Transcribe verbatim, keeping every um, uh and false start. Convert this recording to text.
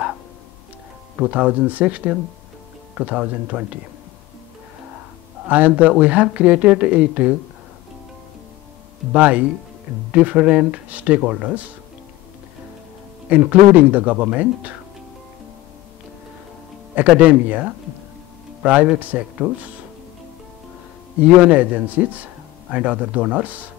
two thousand sixteen to twenty twenty. And uh, we have created it by different stakeholders, including the government, academia, private sectors, U N agencies and other donors.